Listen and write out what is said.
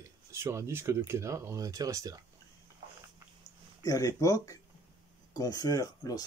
Sur un disque de Kena, on en était resté là. Et à l'époque, confère Los.